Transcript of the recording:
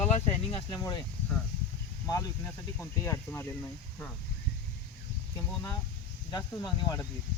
मला शायनिंग असल्यामुळे माल विकण्यासाठी कोणतीही अडचण आलेली नाही. किंबहुना जास्त मागणी वाढत गेली.